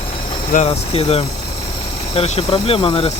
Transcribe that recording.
Зараз скидаємо. Короче, проблема.